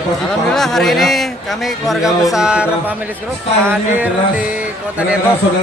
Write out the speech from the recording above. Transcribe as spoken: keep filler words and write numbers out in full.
Alhamdulillah hari ini kami keluarga besar Families Group hadir di Kota Depok.